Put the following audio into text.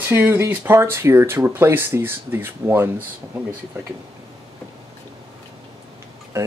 To these parts here to replace these ones. Let me see if I can.